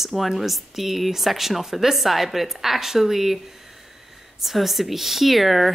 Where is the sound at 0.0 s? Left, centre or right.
Centre.